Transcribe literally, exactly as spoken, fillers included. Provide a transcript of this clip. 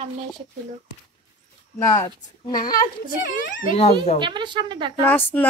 সামনে এসে খুলো। নাচ। নাচ। নাচ দাও। ক্যামেরার সামনে দেখা। নাচ।